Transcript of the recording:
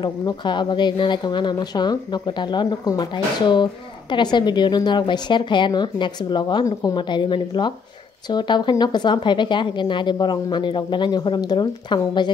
Rok nukha, o bagwi nalai tongo ani ama song nok kwtalo nukhung mwtai. So tei kaisa video no norok bai share khaiano next vlog o nukhung mwtai rimani vlog. So tabuk khe nok kwcham phai paikha, hinkhe naidi borok manwi rok belai no hurum durum thamok baijak.